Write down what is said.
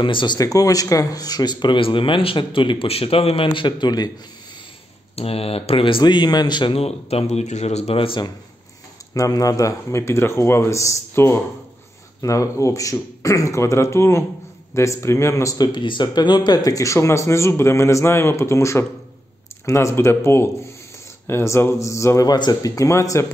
Несостыковочка, щось привезли менше, то ли посчитали менше, то ли привезли її менше. Ну, там будуть вже розбиратися. Нам треба, ми підрахували 100 на общу квадратуру, десь примерно 155. Ну, опять-таки, що в нас внизу буде, ми не знаємо, тому що в нас буде пол заливатися, підніматися.